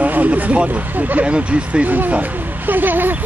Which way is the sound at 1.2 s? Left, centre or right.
Right.